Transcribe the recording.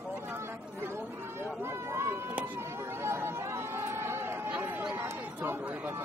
Don't worry about that.